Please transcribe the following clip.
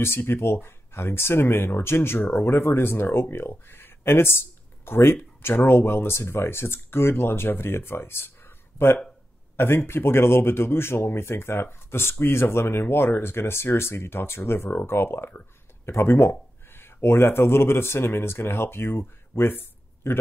You see people having cinnamon or ginger or whatever it is in their oatmeal. And it's great general wellness advice. It's good longevity advice. But I think people get a little bit delusional when we think that the squeeze of lemon and water is going to seriously detox your liver or gallbladder. It probably won't. Or that the little bit of cinnamon is going to help you with your